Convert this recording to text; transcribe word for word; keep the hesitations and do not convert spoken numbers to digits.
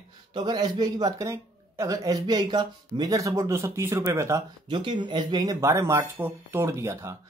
तो अगर S B I की बात करें, अगर S B I का मेजर सपोर्ट दो सौ तीस रुपए पे था, जो कि S B I ने बारह मार्च को तोड़ दिया था।